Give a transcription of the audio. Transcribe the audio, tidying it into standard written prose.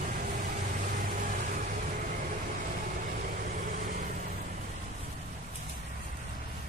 (no speech)